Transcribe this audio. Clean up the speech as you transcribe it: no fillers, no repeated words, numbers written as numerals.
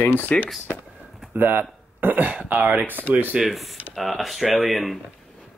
Sticks that are an exclusive Australian